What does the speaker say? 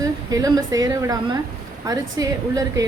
எலும்பை சேர விடாமல் அரிச்சு உள்ளே இருக்க.